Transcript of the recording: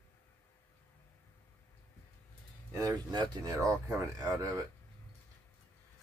And there's nothing at all coming out of it.